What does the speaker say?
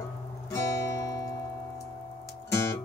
(no speech)